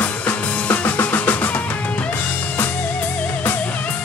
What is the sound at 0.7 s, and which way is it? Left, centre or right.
Music, left.